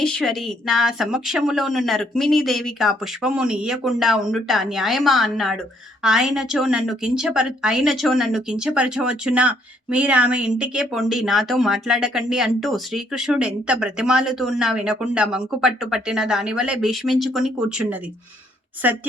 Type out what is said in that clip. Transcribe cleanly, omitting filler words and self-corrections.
నా సమక్షములోనున్న రుక్మిణీదేవికి ఆ పుష్పమును ఇయ్యకుండా ఉండుట న్యాయమా అన్నాడు. అయినచో నన్ను కించపరచవచ్చునా? మీరామె ఇంటికే పొండి, నాతో మాట్లాడకండి అంటూ శ్రీకృష్ణుడు ఎంత బ్రతిమాలుతున్నా వినకుండా మంకుపట్టు పట్టిన దానివలె భీష్మించుకుని కూర్చున్నది. సత్య.